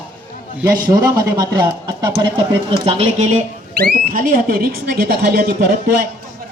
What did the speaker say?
या शोधामध्ये मात्र आतापर्यंत प्रयत्न चांगले केले, परंतु खाली हाती, रिक्स न घेता खाली हाती परततोय.